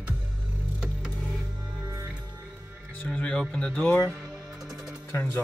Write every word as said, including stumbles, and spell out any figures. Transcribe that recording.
As soon as we open the door, it turns off.